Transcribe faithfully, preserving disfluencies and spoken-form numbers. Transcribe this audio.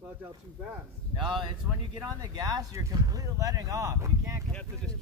Clutch out too fast. No, it's when you get on the gas, you're completely letting off. You can't completely.